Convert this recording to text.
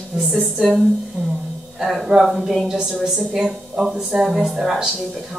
the system, rather than being just a recipient of the service, they're actually becoming.